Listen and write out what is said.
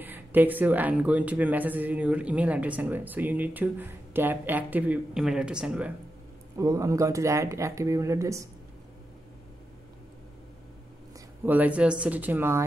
text you and going to be messages in your email address anyway. So you need to tap active email address anyway. Well, I'm going to add active email address. Well, I just set it to my